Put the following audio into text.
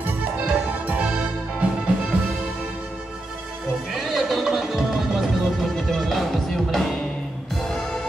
Ok, ya quedó nomás quedó, ahí nomás quedó otro tema, claro que sí, hombre.